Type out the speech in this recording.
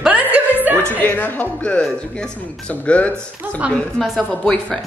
But it's gonna be sad. What you getting at HomeGoods? You getting some goods? Some goods? Myself a boyfriend.